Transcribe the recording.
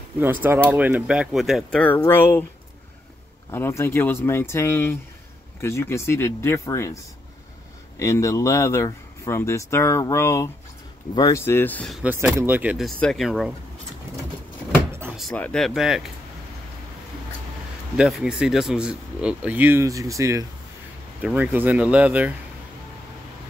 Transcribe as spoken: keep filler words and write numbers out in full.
We're gonna start all the way in the back with that third row. I don't think it was maintained because you can see the difference in the leather from this third row versus, let's take a look at this second row. I'll slide that back. Definitely see this one's used. You can see the, the wrinkles in the leather.